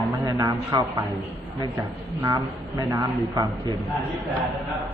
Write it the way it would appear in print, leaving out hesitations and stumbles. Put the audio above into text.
ไม่ให้น้ำเข้าไป เนื่องจากน้ำแม่น้ำมีความเค็ม